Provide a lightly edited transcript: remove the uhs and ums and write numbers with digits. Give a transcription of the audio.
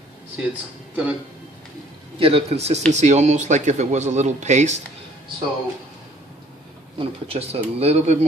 See, it's gonna get a consistency almost like if it was a little paste. So I'm gonna put just a little bit more.